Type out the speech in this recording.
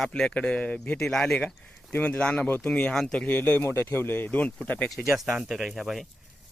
आपल्याकडे भेटीला आले का ते म्हणतात, अण्णा भाऊ, तुम्ही अंतर हे लय मोठं ठेवलं आहे, 2 फुटापेक्षा जास्त अंतर आहे ह्या बाई.